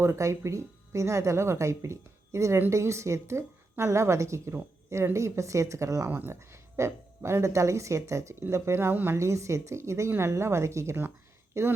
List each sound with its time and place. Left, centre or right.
0.0 s speech: right
6.1 s speech: right
9.1 s speech: right